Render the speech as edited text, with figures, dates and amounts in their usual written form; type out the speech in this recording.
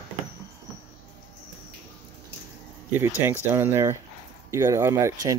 You have your tanks down in there. You got an automatic change.